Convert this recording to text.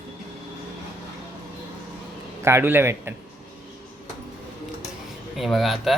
काढूला भेटतात. हे बघा आता.